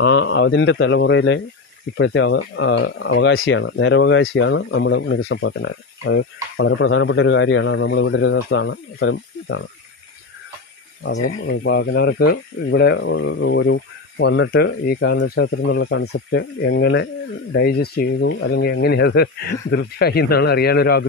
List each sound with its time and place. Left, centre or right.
0.0 s a man's voice: left
11.2 s speech: left